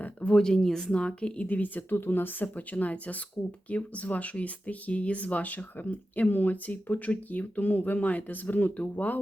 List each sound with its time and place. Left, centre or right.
0.0 s a sound: left
0.3 s speech: centre
1.5 s speech: left